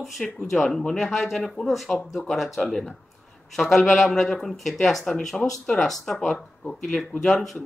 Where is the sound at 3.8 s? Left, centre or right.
Centre.